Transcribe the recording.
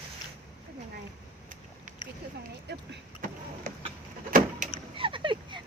ขึ้นยังไง ปิดคือตรงนี้อึ๊บ